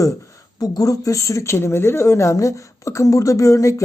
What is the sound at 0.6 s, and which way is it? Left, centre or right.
Speech, left.